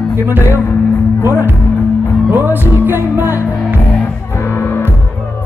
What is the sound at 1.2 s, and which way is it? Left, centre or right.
Music, right.